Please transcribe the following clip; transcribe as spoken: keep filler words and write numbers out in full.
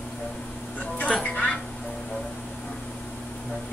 The duck.